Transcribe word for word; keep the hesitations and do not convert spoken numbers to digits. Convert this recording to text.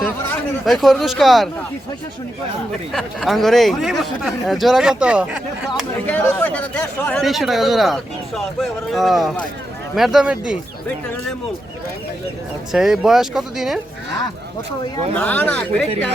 ভাই খরগোশ কার? আঙ্গরে। জোড়া কত? তিনশো টাকা জোড়া। ও, মেরদা মেরদি। আচ্ছা, এই বয়স কত দিনের?